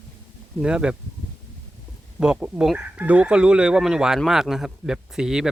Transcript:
เนื้อแบบ บอกบงดูก็รู้เลยว่ามันหวานมากนะครับ แบบสีแบบ